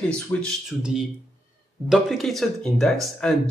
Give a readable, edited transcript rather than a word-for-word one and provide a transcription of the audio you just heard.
Switch to the duplicated index and